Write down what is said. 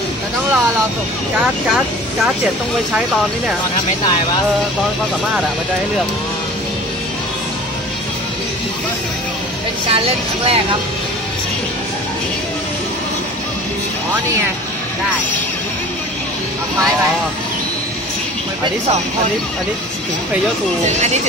แต่ต้องรอส่ง การ์ดเจ็ดต้องไว้ใช้ตอนนี้เนี่ย ตอนทำไม่ตายวะ เออตอนความสามารถอ่ะมันจะให้เลือก เป็นการเล่นครั้งแรกครับ อ๋อ นี่ไง ได้ เอาไม้ไป เหมือน อันนี้สอง อันนี้ถึง player two อันนี้